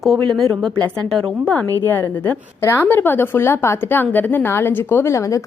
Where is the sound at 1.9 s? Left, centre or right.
Left.